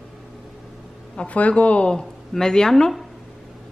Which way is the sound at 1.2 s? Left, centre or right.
Left.